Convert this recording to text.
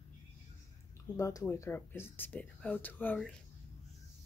I'm about to wake her up because it's been about 2 hours.